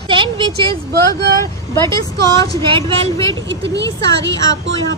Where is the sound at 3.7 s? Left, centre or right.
Right.